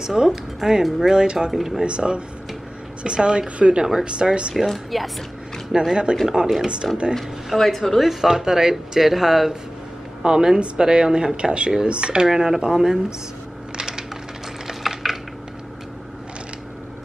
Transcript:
So I am really talking to myself. Is this how like Food Network stars feel? Yes. No, they have like an audience, don't they? Oh, I totally thought that I did have almonds, but I only have cashews. I ran out of almonds.